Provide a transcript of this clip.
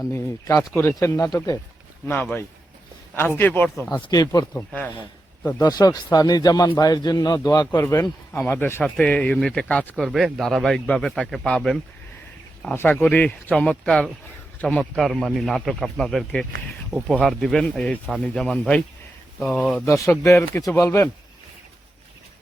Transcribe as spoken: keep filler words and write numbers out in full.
মানে কাজ করেছেন নাটকে? না ভাই, আজকেই প্রথম। আজকেই প্রথম। হ্যাঁ হ্যাঁ। তো দর্শক, সানি জামান ভাইয়ের জন্য দোয়া করবেন, আমাদের সাথে ইউনিটে কাজ করবে, ধারাবাহিকভাবে তাকে পাবেন। আশা করি চমৎকার চমৎকার মানে নাটক আপনাদেরকে উপহার দিবেন এই সানি জামান ভাই। তো দর্শকদের কিছু বলবেন?